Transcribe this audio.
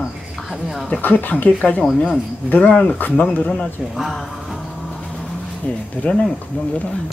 하면. 근데 그 단계까지 오면 늘어나는 거 금방 늘어나죠. 아. 예, 늘어나는 거 금방 늘어나는.